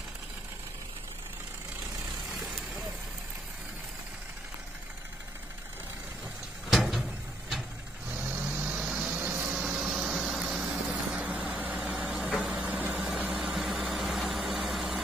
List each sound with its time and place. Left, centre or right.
6.7 s a sound: centre
8.1 s vehicle: right
8.5 s vehicle: centre
9.0 s vehicle: right
9.5 s a sound: centre
10.0 s vehicle: centre
11.1 s vehicle: right; by 15.0 s centre